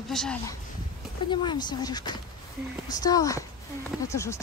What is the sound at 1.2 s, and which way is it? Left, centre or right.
Speech, centre.